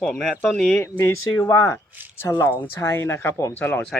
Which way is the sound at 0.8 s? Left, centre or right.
Left.